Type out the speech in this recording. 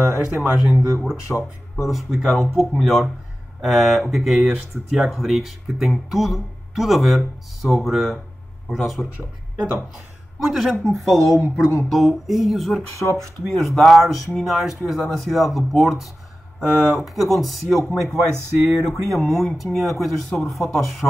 Esta imagem de workshops para vos explicar um pouco melhor o que é que é este Tiago Rodrigues, que tem tudo, tudo a ver sobre os nossos workshops. Então, muita gente me falou, me perguntou: ei, os workshops que tu ias dar, os seminários que tu ias dar na cidade do Porto, o que é que aconteceu, como é que vai ser? Eu queria muito, tinha coisas sobre Photoshop.